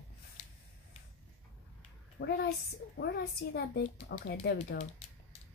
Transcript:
Where did I see that big? Okay, there we go.